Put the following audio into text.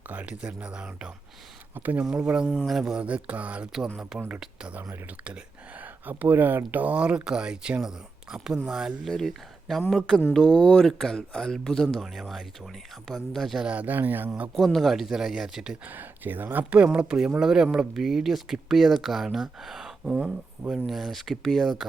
കാട്ടിത്തരുന്നതാണ് കേട്ടോ. അപ്പോൾ നമ്മളിവിടെ ഇങ്ങനെ വെറുതെ കാലത്ത് വന്നപ്പോൾ എടുത്തതാണ് ഒരെടുക്കൽ. അപ്പോൾ ഒരു അടാറ് കാഴ്ചയാണത്. അപ്പോൾ നല്ലൊരു നമ്മൾക്ക് എന്തോ ഒരു അത്ഭുതം തോന്നിയ മാതിരി തോന്നി. അപ്പോൾ എന്താ വെച്ചാൽ അതാണ് ഞങ്ങൾക്കൊന്ന് കാട്ടിത്തരാൻ വിചാരിച്ചിട്ട് ചെയ്തതാണ്. അപ്പോൾ നമ്മളെ പ്രിയമുള്ളവരെ, നമ്മളെ വീഡിയോ സ്കിപ്പ് ചെയ്യാതെ കാണുക, പിന്നെ സ്കിപ്പ് ചെയ്യാതെ.